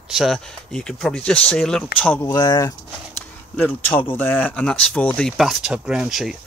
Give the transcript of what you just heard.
You can probably just see a little toggle there, little toggle there, and that's for the bathtub groundsheet.